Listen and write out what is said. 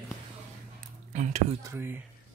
1, 2, 3.